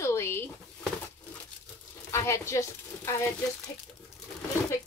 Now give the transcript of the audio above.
I had just picked.